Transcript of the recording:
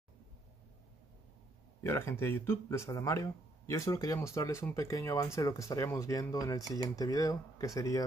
Y hola gente de YouTube, les habla Mario. Y hoy solo quería mostrarles un pequeño avance de lo que estaríamos viendo en el siguiente video, que sería